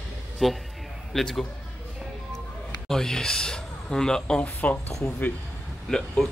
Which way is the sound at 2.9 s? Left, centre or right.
Centre.